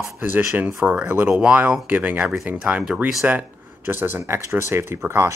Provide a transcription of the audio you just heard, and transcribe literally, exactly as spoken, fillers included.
Position for a little while, giving everything time to reset, just as an extra safety precaution.